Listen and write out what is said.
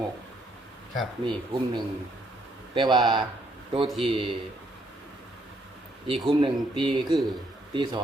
6 ครับ นี่คุ้มหนึ่ง แต่ว่าตัวที่อีกคุ้มหนึ่งตีคือตี